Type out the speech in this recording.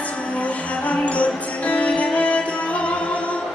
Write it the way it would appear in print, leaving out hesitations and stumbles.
사소한 것들에도.